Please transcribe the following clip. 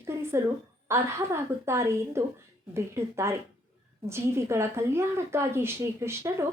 ಸ್ವೀಕರಿಸಲು ಅರ್ಹರಾಗುತ್ತಾರೆ ಎಂದು ಬೇಡುತ್ತಾರೆ. ಜೀವಿಗಳ ಕಲ್ಯಾಣಕ್ಕಾಗಿ ಶ್ರೀಕೃಷ್ಣನು.